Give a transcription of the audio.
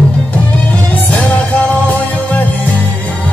背中の夢に。